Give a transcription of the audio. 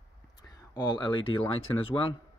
All LED lighting as well.